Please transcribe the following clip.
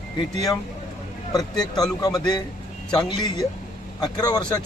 ATM प्रत्येक तालुक्यामध्ये चांगली 11 वर्षाची.